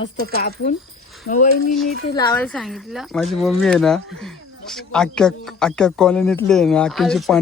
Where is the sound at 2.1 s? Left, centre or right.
Centre.